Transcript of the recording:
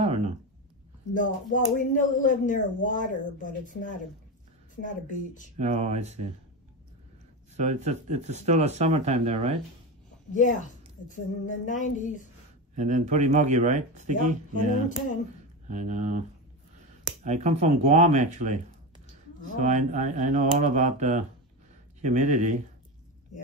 Or no? No, well, we live near water, but it's not a beach. Oh, I see. So it's still a summertime there, right? Yeah, it's in the 90s. And then pretty muggy, right? Sticky? Yep, 110. I know. I come from Guam, actually. So I know all about the humidity.